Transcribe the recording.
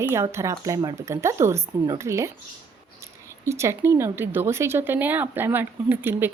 ಯಾವ ಥರ ಅಪ್ಲೈ ಮಾಡ್ಬೇಕಂತ ತೋರಿಸ್ತೀನಿ ನೋಡ್ರಿ ಇಲ್ಲೇ. ಈ ಚಟ್ನಿ ನೋಡ್ರಿ, ದೋಸೆ ಜೊತೆನೇ ಅಪ್ಲೈ ಮಾಡ್ಕೊಂಡು ತಿನ್ಬೇಕು.